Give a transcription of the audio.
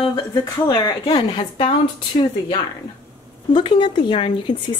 The color, again, has bound to the yarn. Looking at the yarn, you can see